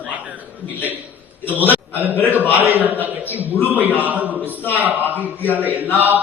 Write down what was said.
மாற்று கருத்தும் இல்லை. இது முதல். அதன் பிறகு பாரதிய ஜனதா கட்சி முழுமையாக ஒரு விஸ்தாரமாக இந்தியாவில எல்லா